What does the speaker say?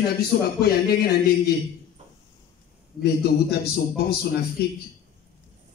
Na biso bapo ya ndenge na ndenge, me towuta biso bonso na Afrique.